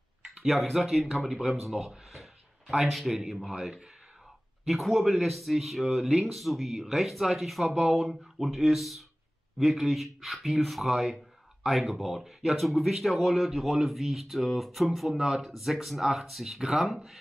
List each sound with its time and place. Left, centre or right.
0.2 s speech: centre